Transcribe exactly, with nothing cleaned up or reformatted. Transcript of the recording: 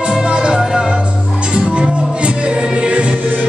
Pagarás, tú no tienes.